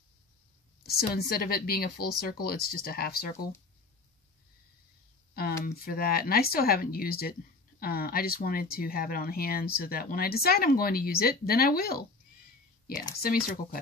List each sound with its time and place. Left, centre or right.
0.8 s speech: left
5.3 s speech: left
13.1 s speech: left